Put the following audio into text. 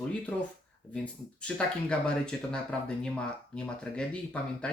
Litrów, więc przy takim gabarycie to naprawdę nie ma tragedii. I pamiętajcie,